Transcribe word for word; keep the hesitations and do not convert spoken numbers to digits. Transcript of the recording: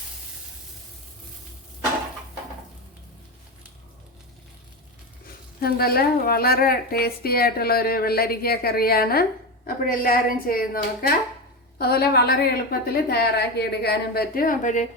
എന്തല്ല, വളരെ ടേസ്റ്റി ആയിട്ടുള്ള ഒരു വെള്ളരിക്ക കറിയാണ്. അപ്പോഴെല്ലാവരും ചെയ്ത് നോക്കാം. അതുപോലെ വളരെ എളുപ്പത്തിൽ തയ്യാറാക്കി എടുക്കാനും പറ്റും. അപ്പോൾ.